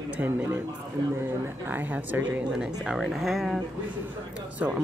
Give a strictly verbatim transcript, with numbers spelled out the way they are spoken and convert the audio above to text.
ten minutes, and then I have surgery in the next hour and a half. So I'm